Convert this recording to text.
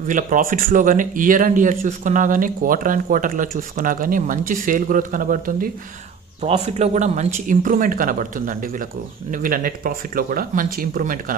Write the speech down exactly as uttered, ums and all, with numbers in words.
వీళ్ళ ప్రాఫిట్స్లో కానీ year and year చూసుకున్నా కానీ క్వార్టర్ అండ్ క్వార్టర్లో చూసుకున్నా కానీ మంచి సేల్ గ్రోత్ కనబడుతుంది. ప్రాఫిట్లో కూడా మంచి ఇంప్రూవ్మెంట్ కనబడుతుందండి వీళ్ళకు. వీళ్ళ నెట్ ప్రాఫిట్లో కూడా మంచి ఇంప్రూవ్మెంట్ కనబడుతుంది.